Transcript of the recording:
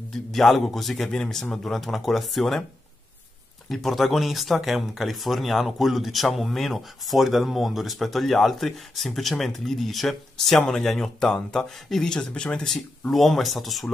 Dialogo così che avviene, mi sembra, durante una colazione. Il protagonista, che è un californiano, quello diciamo meno fuori dal mondo rispetto agli altri, semplicemente gli dice, siamo negli anni 80, gli dice semplicemente sì, l'uomo è stato sulla